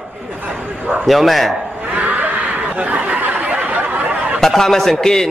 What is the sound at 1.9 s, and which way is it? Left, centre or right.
Snicker, right.